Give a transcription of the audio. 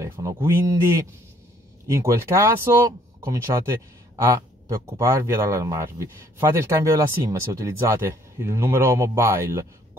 Telefono. Quindi in quel caso cominciate a preoccuparvi, ad allarmarvi. Fate il cambio della SIM se utilizzate il numero mobile.